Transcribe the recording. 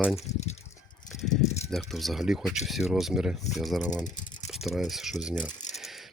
Дехто взагалі хоче всі розміри. Я зараз вам постараюся щось зняти.